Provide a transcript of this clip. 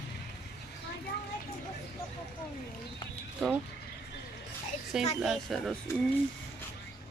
Parang ito gusto ko kunin. Ito. St. Lazarus.